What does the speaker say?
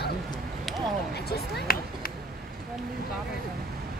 I just went. One new bobble.